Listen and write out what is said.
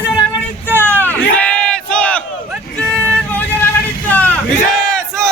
आघाडीचा, वंचित बहुजन आघाडीचा.